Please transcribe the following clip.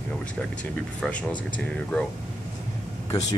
We just got to continue to be professionals and continue to grow. Because